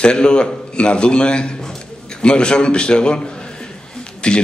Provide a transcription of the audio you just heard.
Θέλω να δούμε, εκ μέρους όλων πιστεύω, τη